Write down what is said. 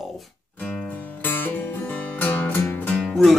Root